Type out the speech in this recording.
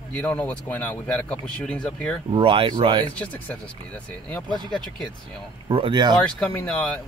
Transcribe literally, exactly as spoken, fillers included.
You don't know what's going on. We've had a couple shootings up here. So Right, right. It's just excessive speed. That's it. You know, plus you got your kids. You know, R- yeah. Cars coming uh,